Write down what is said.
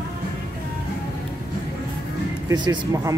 This is Muhammad.